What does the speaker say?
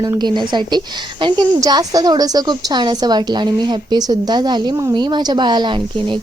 घेण्यासाठी आणखीन जास्त थोडंसं खूप छान असं वाटलं आणि मी हॅप्पीसुद्धा झाली. मग मी माझ्या बाळाला आणखीन एक.